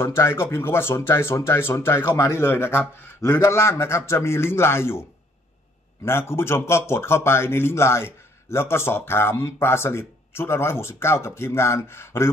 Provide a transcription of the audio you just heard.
นใจก็พิมพ์คำว่าสนใจสนใจสนใจเข้ามาได้เลยนะครับ หรือด้านล่างนะครับจะมีลิงก์ไลน์อยู่ นะคุณผู้ชมก็กดเข้าไปในลิงก์ไลน์แล้วก็สอบถามปลาสลิดชุดละ169กับทีมงานหรือ